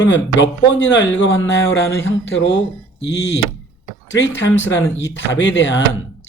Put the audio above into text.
그러면 몇 번이나 읽어봤나요? 라는 형태로 이 three times라는 이 답에 대한.